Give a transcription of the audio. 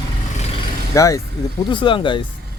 Guys, இது புதுசு தான் காய்ஸ்.